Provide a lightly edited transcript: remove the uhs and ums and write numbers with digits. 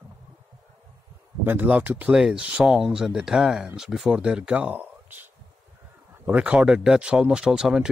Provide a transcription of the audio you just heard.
When they love to play songs and they dance before their gods. Recorded deaths almost all 7 to